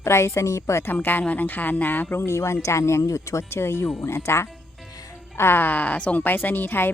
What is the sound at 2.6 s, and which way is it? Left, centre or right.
Speech, left.